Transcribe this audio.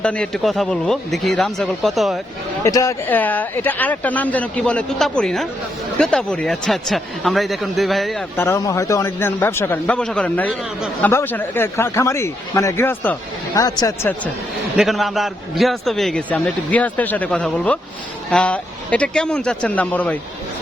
নিয়ে একটু কথা বলবো, দেখি রাম ছাগল কত হয়। এটা আরেকটা নাম যেন কি বলে, তুতাপুরি না? তুতাপুরি। আচ্ছা আচ্ছা। আমরা এই দেখুন দুই ভাই, তারাও হয়তো অনেকদিন ব্যবসা করেন না? ব্যবসা না, খামারি মানে গৃহস্থ। আচ্ছা আচ্ছা আচ্ছা। দেখুন আমরা আর গৃহস্থ পেয়ে গেছি, আমরা একটু গৃহস্থের সাথে কথা বলবো। এটা কেমন যাচ্ছেন দাম বড় ভাই?